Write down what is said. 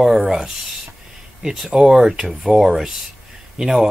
Vorus. It's Ortovoris. You know,